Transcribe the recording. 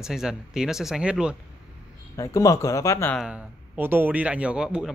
Xanh dần, tí nó sẽ xanh hết luôn. Đấy, cứ mở cửa ra phát là ô tô đi lại nhiều các bụi nó.